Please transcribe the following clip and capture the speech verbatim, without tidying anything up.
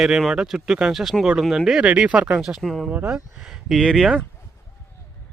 Area అనమాట. చుట్టూ construction కూడా ఉందండి. Ready for construction అనమాట ఈ ఏరియా.